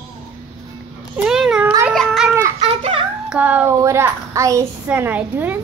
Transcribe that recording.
Nina. Kau I I do.